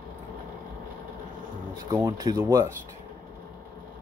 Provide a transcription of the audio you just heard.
It's going to the west.